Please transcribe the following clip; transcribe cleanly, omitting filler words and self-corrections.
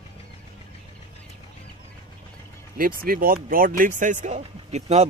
Lips भी बहुत broad lips है इसका, कितना।